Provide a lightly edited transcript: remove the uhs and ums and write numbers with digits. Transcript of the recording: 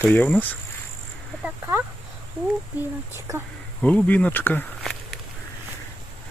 То є у нас? Така голубіночка. Голубіночка.